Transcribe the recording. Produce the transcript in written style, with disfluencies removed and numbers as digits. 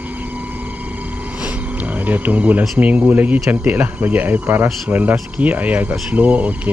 Dia tunggu dalam seminggu lagi cantik lah. Bagi air paras rendah sikit, air agak slow. Okey.